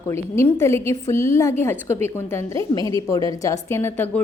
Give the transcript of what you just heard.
ನಿಮ್ಮ ತಲೆಗೆ ಫುಲ್ಲಾಗಿ ಹಚ್ಕೋಬೇಕು ಅಂತಂದರೆ ಮೆಹಂದಿ ಪೌಡರ್ ಜಾಸ್ತಿಯನ್ನು ತಗೊಳ್ಳಿ.